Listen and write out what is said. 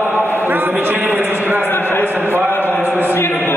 Замечание бойцу с красным поясом, балл бойцу синему.